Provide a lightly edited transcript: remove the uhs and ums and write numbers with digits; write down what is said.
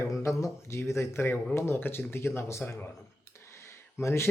ഉണ്ടെന്നും ജീവിതം ഇത്രയേ ഉള്ളെന്നും ഒക്കെ ചിന്തിക്കുന്ന അവസരങ്ങളാണ്. മനുഷ്യൻ.